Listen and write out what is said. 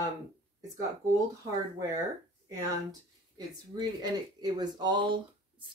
It's got gold hardware, and it's really, and it was all